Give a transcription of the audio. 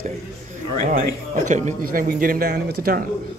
All right. Okay, you think we can get him down here, Mr. Turner?